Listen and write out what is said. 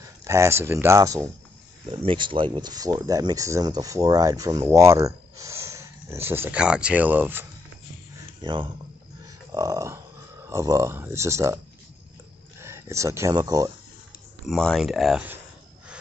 Passive and docile, that mixed like with the fluor, that mixes in with the fluoride from the water. And it's just a cocktail of, you know, it's a chemical mind F.